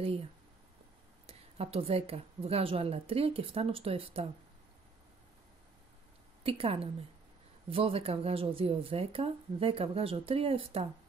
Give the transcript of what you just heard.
3. Από το 10 βγάζω άλλα 3 και φτάνω στο 7. Τι κάναμε; 12 βγάζω 2, 10, 10 βγάζω 3, 7.